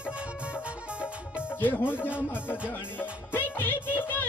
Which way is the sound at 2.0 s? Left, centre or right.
Right.